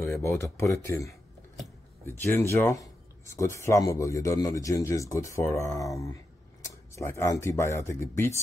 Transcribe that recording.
We're about to put it in. The ginger is good flammable. You don't know the ginger is good for, it's like antibiotic. The beets.